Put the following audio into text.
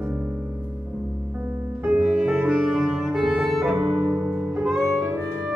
(no speech)